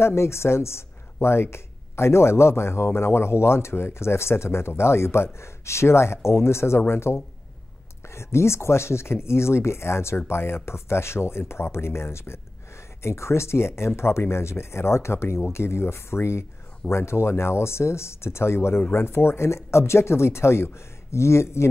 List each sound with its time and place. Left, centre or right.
0.0 s speech: left